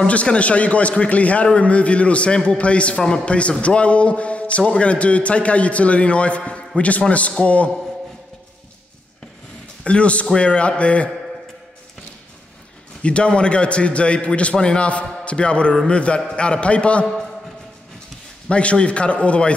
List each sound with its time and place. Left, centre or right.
0.0 s a man's voice: left
9.8 s a man's voice: left
13.0 s a man's voice: left
18.5 s a man's voice: left